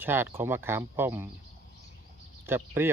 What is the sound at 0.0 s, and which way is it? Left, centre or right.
Speech, centre.